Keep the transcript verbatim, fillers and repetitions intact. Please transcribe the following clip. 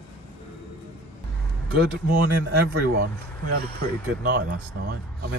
Good morning, everyone. We had a pretty good night last night. I mean,